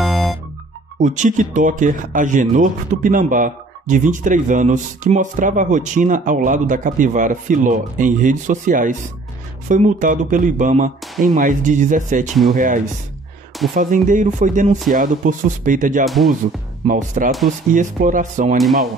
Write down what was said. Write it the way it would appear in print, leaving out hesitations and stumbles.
O TikToker Agenor Tupinambá, de 23 anos, que mostrava a rotina ao lado da capivara Filó em redes sociais, foi multado pelo IBAMA em mais de 17 mil reais. O fazendeiro foi denunciado por suspeita de abuso, maus tratos e exploração animal.